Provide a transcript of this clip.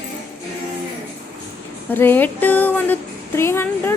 Rate ಒಂದು 300.